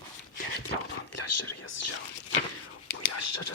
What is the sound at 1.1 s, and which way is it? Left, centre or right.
Speech, left.